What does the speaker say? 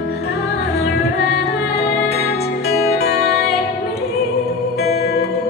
A wretch like me.